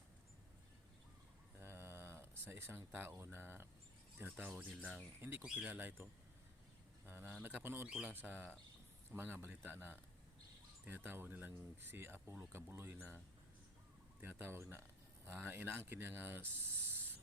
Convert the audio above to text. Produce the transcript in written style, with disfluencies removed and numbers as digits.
Sa isang tao na tinatawag nilang, hindi ko kilala ito, na nakapanood ko lang sa mga balita na tinatawag nilang si Apollo Quiboloy, na tinatawag na inaangkin niya nga.